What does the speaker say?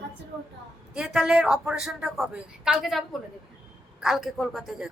দিয়ে তাহলে অপারেশনটা কবে? কালকে যাবো বলে দেবে। কালকে কলকাতায় যাচ্ছি।